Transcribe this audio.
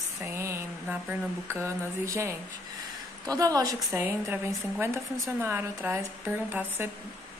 100, na Pernambucanas. E, gente, toda loja que você entra, vem 50 funcionários atrás perguntar se você